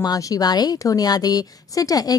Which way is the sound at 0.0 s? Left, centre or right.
Left.